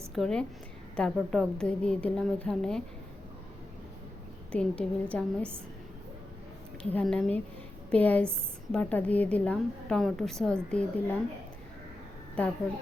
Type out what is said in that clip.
করে। তারপর টক দই দিয়ে দিলাম এখানে 3 টেবিল চামচ। এখানে আমি পেঁয়াজ বাটা দিয়ে দিলাম, টমেটোর সস দিয়ে দিলাম। তারপর।